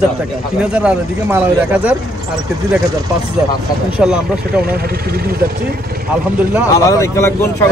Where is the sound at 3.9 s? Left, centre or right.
Centre.